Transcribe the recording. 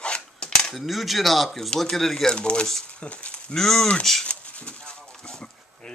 The Nugent Hopkins. Look at it again, boys. Nuge.